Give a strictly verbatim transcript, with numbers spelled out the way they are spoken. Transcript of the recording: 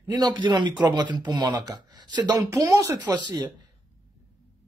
Nino ampidirana microbe agnatin'ny poumon anaka. C'est dans le poumon cette fois-ci, hein.